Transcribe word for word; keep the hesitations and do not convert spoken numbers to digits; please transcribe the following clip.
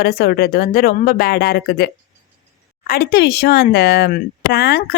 சொல்கிறது வந்து ரொம்ப பேடாக இருக்குது. அடுத்த விஷயம், அந்த ப்ராங்க்.